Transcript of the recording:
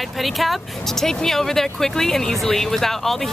Pedicab to take me over there quickly and easily without all the